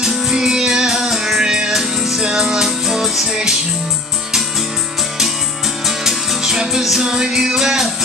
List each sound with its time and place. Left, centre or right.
0.0 s music: centre
1.4 s music: right
1.7 s music: centre
5.9 s music: centre
7.1 s music: centre